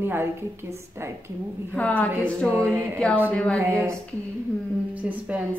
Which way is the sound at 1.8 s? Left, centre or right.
Centre.